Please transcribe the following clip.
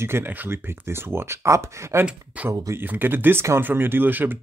You can actually pick this watch up and probably even get a discount from your dealership.